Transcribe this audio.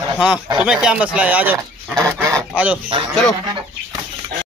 हाँ, तुम्हें क्या मसला है? आ जाओ, आ जाओ, चलो।